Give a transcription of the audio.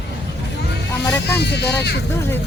Американці, до речі, дуже.